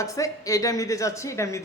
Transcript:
লাগছে, এটা আমি নিতে চাচ্ছি, এটা আমি নিতে।